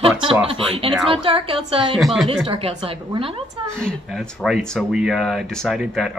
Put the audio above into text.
butts off right now. And it's not dark outside. Well, it is dark outside, but we're not outside. That's right. So we decided that